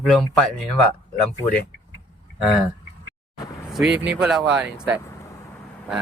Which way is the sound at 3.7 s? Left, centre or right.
Centre.